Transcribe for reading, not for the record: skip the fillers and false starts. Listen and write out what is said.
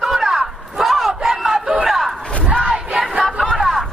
Potem matura! Najpierw natura!